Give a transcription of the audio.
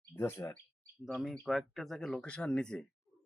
দিয়েছে আর কি। কিন্তু আমি কয়েকটা জায়গায় লোকেশন নিছি।